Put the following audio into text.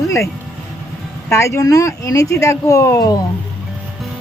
বুঝলে? তাই জন্য এনেছি দেখো।